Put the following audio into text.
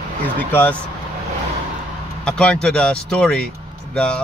Is because according to the story, the